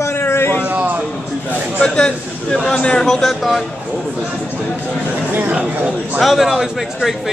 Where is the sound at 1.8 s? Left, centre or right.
Centre.